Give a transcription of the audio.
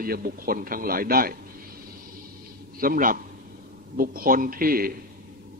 ยบุคคลทั้งหลายได้ สำหรับ บุคคลที่